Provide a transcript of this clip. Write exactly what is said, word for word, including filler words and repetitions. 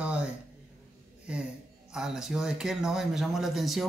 De, eh, a la ciudad de Esquel, ¿no? Y me llamó la atención.